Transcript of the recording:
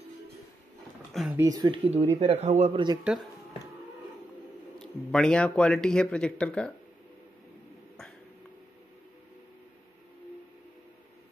20 feet की दूरी पे रखा हुआ प्रोजेक्टर, बढ़िया क्वालिटी है प्रोजेक्टर का।